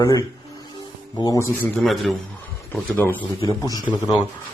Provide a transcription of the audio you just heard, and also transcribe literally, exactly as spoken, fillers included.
Було вісім сантиметрів, прокидали, сюди такі ляпушечки накидали.